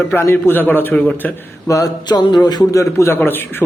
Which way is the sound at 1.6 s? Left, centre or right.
Left.